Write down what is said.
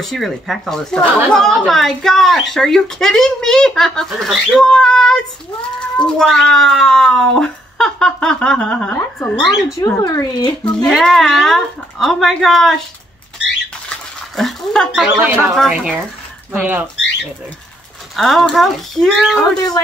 She really packed all this stuff. Oh my gosh, are you kidding me? What? Wow. That's a lot of jewelry. Yeah. Oh my gosh. Lay it out right here. Lay it out right there. Oh, how cute. Oh, they're